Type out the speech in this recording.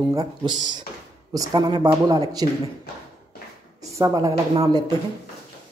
दूंगा। उसका नाम है बाबूलाल। एक्चुअली में सब अलग अलग नाम लेते हैं।